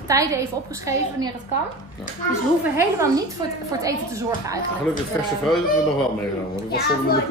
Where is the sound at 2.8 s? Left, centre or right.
Centre.